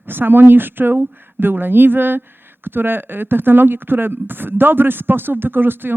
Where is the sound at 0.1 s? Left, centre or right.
Right.